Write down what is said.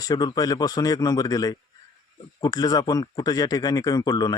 Schedule पहिल्यापासून एक number दिलं आहे. कुठलंच आपण कुठं ज्या ठिकाणी कमी पडलो नाही.